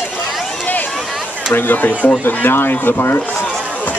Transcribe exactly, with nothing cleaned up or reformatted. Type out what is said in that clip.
Brings up a fourth and nine for the Pirates.